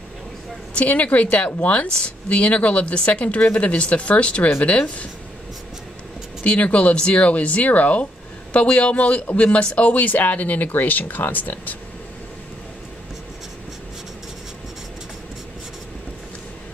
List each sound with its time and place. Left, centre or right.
0.7 s speech: left
6.4 s speech: left